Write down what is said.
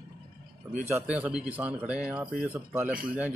अब ये चाहते हैं सभी किसान खड़े हैं यहाँ पे, ये सब ट्रालियाँ खुल जाएँ।